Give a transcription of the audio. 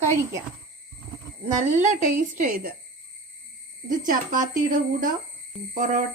കഴിക്കാം. നല്ല ടേസ്റ്റ് ഇത്. ഇത് ചപ്പാത്തിയുടെ കൂടെ.